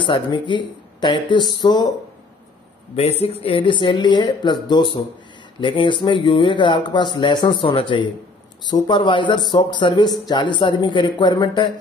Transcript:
आदमी की 3300 basic AD salary है प्लस 200, लेकिन इसमें यूए का आपके पास लाइसेंस होना चाहिए। Supervisor soft service 40 आदमी का रिक्वायरमेंट है।